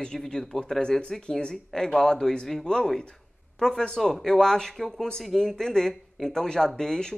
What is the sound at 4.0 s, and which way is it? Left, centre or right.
Speech, centre.